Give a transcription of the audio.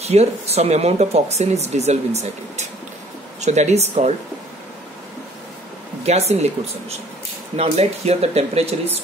Here some amount of oxygen is dissolved inside it. So that is called gas in liquid solution. Now let here the temperature is